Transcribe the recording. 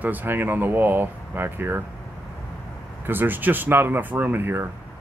That's hanging on the wall back here because there's just not enough room in here.